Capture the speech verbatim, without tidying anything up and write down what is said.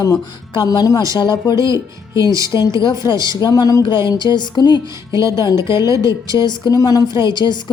కమ్మని మసాలా పొడి ఇన్స్టెంట్గా ఫ్రెష్గా మనం గ్రైండ్ చేసుకుని ఇలా దొండకాయలు డిప్ చేసుకుని మనం ఫ్రై చేసుకుని.